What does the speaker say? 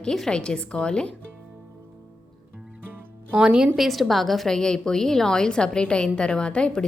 Fry చేసుకోవాలి. Onion paste బాగా fry అయిపోయి ఇలా ఆయిల్ సపరేట్ అయిన తర్వాత ఇప్పుడు